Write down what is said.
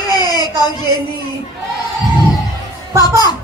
Comme génie. Papa.